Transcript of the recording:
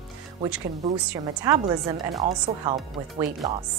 which can boost your metabolism and also help with weight loss.